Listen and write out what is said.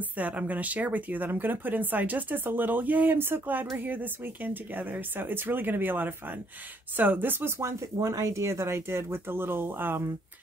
That I'm going to share with you that I'm going to put inside just as a little, yay, I'm so glad we're here this weekend together. So it's really going to be a lot of fun. So this was one idea that I did with the little